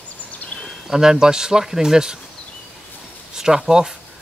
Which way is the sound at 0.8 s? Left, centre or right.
Centre.